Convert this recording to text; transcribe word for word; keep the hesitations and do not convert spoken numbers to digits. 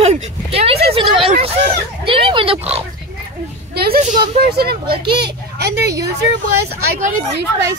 There was this one person. Thank you for the. There's this one person in Blicket, and their user was I got a grief by.